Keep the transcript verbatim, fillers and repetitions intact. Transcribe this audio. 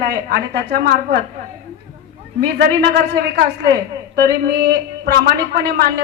आहे आणि त्याच्यामार्फत मी जरी नगरसेविका असले तरी मी प्रामाणिकपणे मान्य.